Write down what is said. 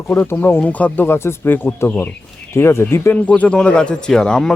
করে তোমরা অনুখাদ্য গাছে স্প্রে করতে পারো, ঠিক আছে? ডিপেন্ড করছে তোমাদের গাছের চেহারা।